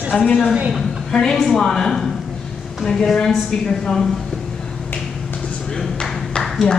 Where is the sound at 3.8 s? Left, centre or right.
Centre.